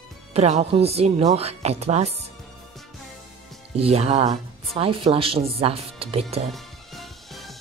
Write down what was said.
Brauchen Sie noch etwas? Ja, zwei Flaschen Saft bitte.